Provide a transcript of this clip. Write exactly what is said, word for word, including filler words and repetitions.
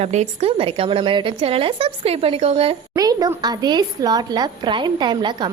அப்டேட்ஸ்க்கு மறக்காம நம்ம யூடியூப் சேனலை சப்ஸ்கிரைப் பண்ணிக்கோங்க. மீண்டும் அதே ஸ்லாட்ல பிரைம் டைம்ல.